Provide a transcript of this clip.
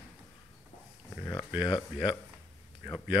Yep.